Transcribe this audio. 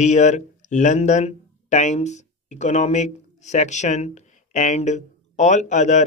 Their London Times economic section and all other.